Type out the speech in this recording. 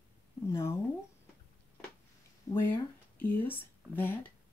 No. Where is that?